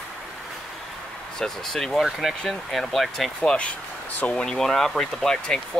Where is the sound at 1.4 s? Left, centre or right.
Centre.